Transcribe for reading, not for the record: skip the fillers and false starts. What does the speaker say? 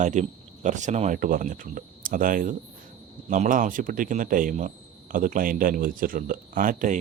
കാര്യം കർശനമായിട്ട് പറഞ്ഞിട്ടുണ്ട്. അതായത് നമ്മൾ ആവശ്യപ്പെട്ടിരിക്കുന്ന ടൈം അത് ക്ലയൻറ്റ് അനുവദിച്ചിട്ടുണ്ട്. ആ ടൈം.